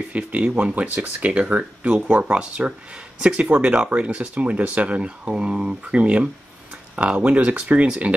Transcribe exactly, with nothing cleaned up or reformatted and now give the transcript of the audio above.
fifty, one point six gigahertz dual-core processor, sixty-four bit operating system, Windows seven Home Premium, uh, Windows Experience Index.